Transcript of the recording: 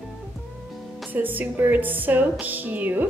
It says super, it's so cute.